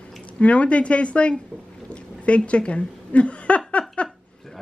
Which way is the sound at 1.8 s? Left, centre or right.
Left.